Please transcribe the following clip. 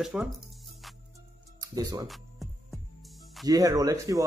Next one, this one, ये है Rolex की।